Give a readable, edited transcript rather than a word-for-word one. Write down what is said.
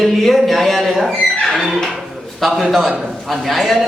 ಅಲ್ಲಿಯೇ ನ್ಯಾಯಾಲಯ ಅಲ್ಲಿ ಸ್ಥಾಪಿತವಾಗಿದೆ. ಆ ನ್ಯಾಯಾಲಯ.